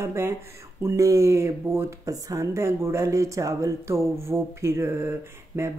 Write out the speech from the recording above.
हैं, उन्हें बहुत पसंद है गुड़ वाले चावल, तो वो फिर मैं।